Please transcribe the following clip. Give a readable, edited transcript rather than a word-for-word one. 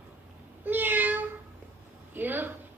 Meow. Yep.